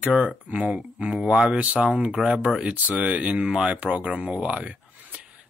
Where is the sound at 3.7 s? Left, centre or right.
Right.